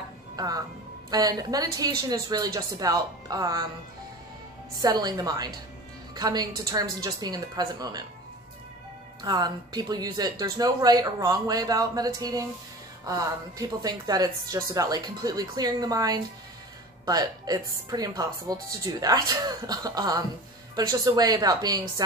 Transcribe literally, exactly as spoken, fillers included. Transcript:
Um, and meditation is really just about um, settling the mind, coming to terms and just being in the present moment. Um, people use it. There's no right or wrong way about meditating. Um, people think that it's just about like completely clearing the mind, but it's pretty impossible to do that. um, but it's just a way about being